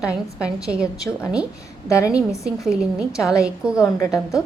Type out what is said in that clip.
Time spend చేయొచ్చు అని ధరణి missing ఫీలింగ్ని చాలా ఎక్కువగా ఉండటంతో.